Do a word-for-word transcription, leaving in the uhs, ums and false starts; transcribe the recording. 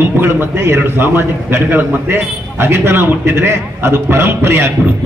ಗುಂಪುಗಳ ಮಧ್ಯೆ, ಎರಡು ಸಾಮಾಜಿಕ ಘಟಕಗಳ ಮಧ್ಯೆ ಹಗೆತನ ಹುಟ್ಟಿದ್ರೆ ಅದು ಪರಂಪರೆ ಆಗ್ಬಿಡುತ್ತೆ.